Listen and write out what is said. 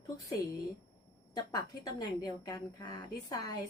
ทุกสี จะปักที่ตำแหน่งเดียวกันค่ะ ดีไซน์